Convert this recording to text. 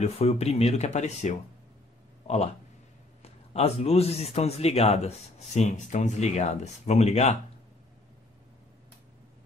Foi o primeiro que apareceu. Olha lá. As luzes estão desligadas. Sim, estão desligadas. Vamos ligar?